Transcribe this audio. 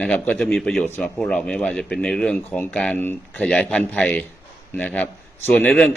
นะครับ ก็จะมีประโยชน์สำหรับพวกเราไม่ว่าจะเป็นในเรื่องของการขยายพันธุ์ไผ่นะครับ ส่วนในเรื่อง